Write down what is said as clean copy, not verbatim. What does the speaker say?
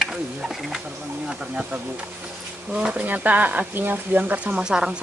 Oh iya, sama sarangnya ternyata, Bu. Oh, ternyata akinya harus diangkat sama sarang.